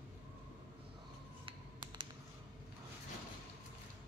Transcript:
(no speech)